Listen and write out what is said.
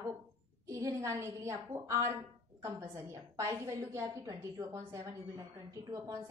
आपको एरिया निकालने के लिए आपको are compulsory है। पाई की वैल्यू क्या है आपकी? 22/7, you will write 22 upon.